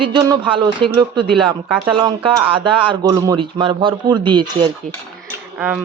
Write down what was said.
জন্য ভালো সেগুলো একটু দিলাম, কাঁচা লঙ্কা, আদা আর গোলমরিচ, মানে ভরপুর দিয়েছি আর কি।